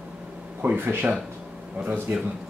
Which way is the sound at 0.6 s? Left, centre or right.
Right.